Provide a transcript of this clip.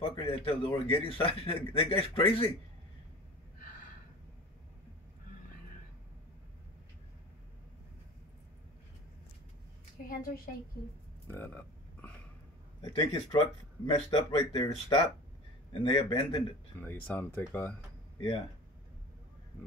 Fucker, I tell Dora, get inside. That guy's crazy. Your hands are shaking. No. I think his truck messed up right there. It stopped, and they abandoned it. And you saw him take off? Yeah.